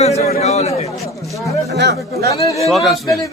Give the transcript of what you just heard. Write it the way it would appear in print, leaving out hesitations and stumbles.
శుభాకాంక్షలు.